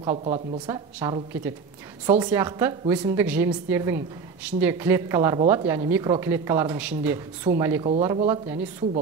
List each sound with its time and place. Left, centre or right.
0.0 s a woman's voice: centre